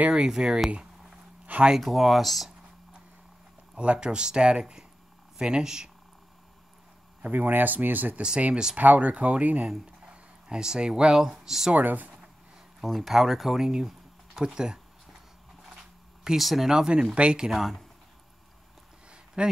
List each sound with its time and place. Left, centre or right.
0.1 s speech: centre
1.4 s a sound: right
1.8 s speech: centre
3.7 s speech: right
7.2 s speech: right
10.0 s speech: centre
11.7 s speech: right
12.8 s speech: centre
16.3 s speech: centre
16.7 s speech: centre
17.5 s speech: centre
19.0 s a sound: centre